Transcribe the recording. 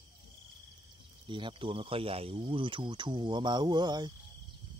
ดีนะครับตัวไม่ค่อยใหญ่อู้ดูชูหัวมาเว้ย